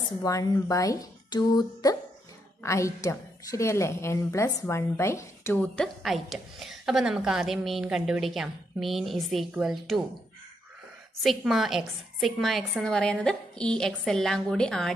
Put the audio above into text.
1 by twoth item, ശരിയല്ലേ? N plus 1 by twoth item. അപ്പോൾ നമുക്ക് ആദ്യം മീൻ കണ്ടുപിടിക്കാം. Mean is equal to sigma x. Sigma x എന്ന് പറയുന്നത് ഈ എക്സ് എല്ലാം കൂടി ആഡ്.